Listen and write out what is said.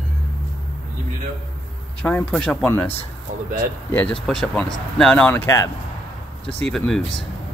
What do you need me to do? Try and push up on this. On the bed? Yeah, just push up on this. No, no, on the cab. Just see if it moves.